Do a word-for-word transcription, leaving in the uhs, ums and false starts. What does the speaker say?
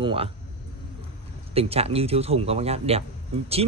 Không ạ? Tình trạng như thiếu thùng các bác nhá, đẹp chín.